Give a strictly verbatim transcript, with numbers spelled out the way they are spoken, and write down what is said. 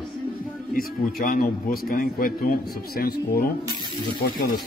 И се получава едно блъскане, което съвсем скоро започва да